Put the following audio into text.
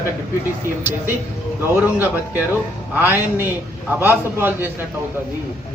Deputy CM చేసి గౌరవంగా బతికారు. ఆయన్ని అబాసపాలు చేసినట్టు అవుతుంది.